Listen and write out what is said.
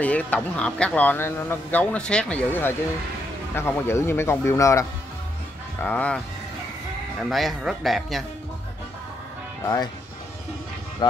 Thì tổng hợp các lo nó gấu nó xét nó giữ thôi chứ nó không có giữ như mấy con Pioneer đâu. Đó, em thấy rất đẹp nha. Rồi.